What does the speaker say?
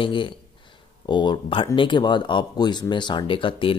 और भरने के बाद आपको इसमें सांडे का तेल।